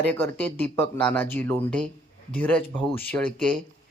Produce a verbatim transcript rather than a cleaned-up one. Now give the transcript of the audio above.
कार्यकर्ते दीपक नानाजी लोंढे, धीरज भाऊ शेळके.